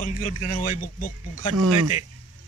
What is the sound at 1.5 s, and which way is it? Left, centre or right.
Speech, right.